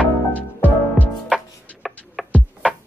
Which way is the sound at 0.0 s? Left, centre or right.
Centre.